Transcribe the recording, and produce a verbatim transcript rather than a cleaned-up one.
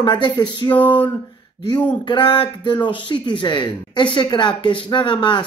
De cesión de un crack de los Citizens. Ese crack es nada más.